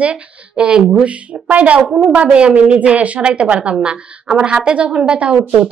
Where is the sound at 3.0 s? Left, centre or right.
Right.